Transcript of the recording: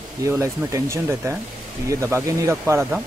ये वाला इसमें टेंशन रहता है, तो ये दबा के नहीं रख पा रहा था।